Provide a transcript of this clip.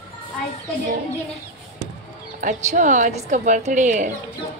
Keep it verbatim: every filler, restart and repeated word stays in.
आज इसका जन्मदिन है। अच्छा, आज इसका बर्थडे है।